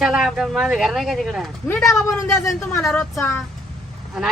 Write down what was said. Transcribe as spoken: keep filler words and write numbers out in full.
चला आपलं माझं घर नाही का तिकडं? मी डबा बनवून द्या जाईन तुम्हाला रोजचा. आणि.